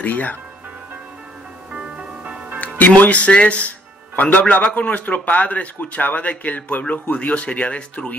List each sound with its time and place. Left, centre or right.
0.0 s speech: left
1.7 s music: right
3.1 s speech: left